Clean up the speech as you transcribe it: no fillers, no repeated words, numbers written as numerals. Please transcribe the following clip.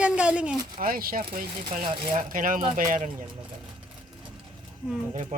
Yan galing eh. Ay, siya, pwede pala. Yeah, kailangan mo bayaran yan. Mag-ano. Mag-report.